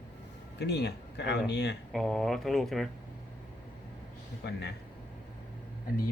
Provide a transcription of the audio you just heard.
ก็นี่ไง ก็เอาอันนี้ไง อ๋อ ทั้งลูกใช่ไหม เดี๋ยวก่อนนะ อันนี้